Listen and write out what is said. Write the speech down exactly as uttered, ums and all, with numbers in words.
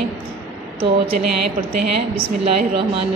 तो चलें आए पढ़ते हैं। बिस्मिल्लाहिर्रहमानिर्रहीम।